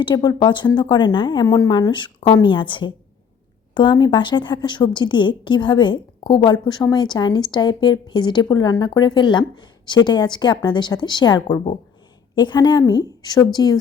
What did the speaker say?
Vegetable পছন্দ করে না এমন মানুষ কমই আছে। তো আমি বাসায় থাকা সবজি দিয়ে কিভাবে খুব অল্প সময়ে চাইনিজ টাইপের ভেজিটেবল রান্না করে ফেললাম সেটাই আজকে আপনাদের সাথে শেয়ার করব। এখানে আমি সবজি ইউজ